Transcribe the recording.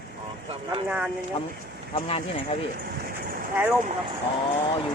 ทำงานกันครับ ทำงานที่ไหนครับพี่ แพร่ล่มครับ อ๋ออยู่